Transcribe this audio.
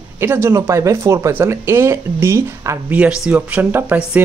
এটার জন্য pi by 4 পাই। তাহলে এ, ডি আর বি আর সি অপশানটা প্রায় সেম।